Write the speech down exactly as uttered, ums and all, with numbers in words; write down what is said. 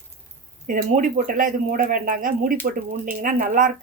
இதை மூடி போட்டெல்லாம் இது மூட வேண்டாங்க. மூடி போட்டு மூடினீங்கன்னா நல்லா.